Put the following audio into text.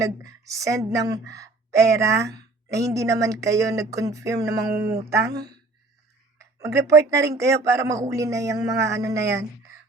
Nag-send ng pera na hindi naman kayo nag-confirm na mangungutang. Mag-report na rin kayo para mahuli na yung mga ano na yan.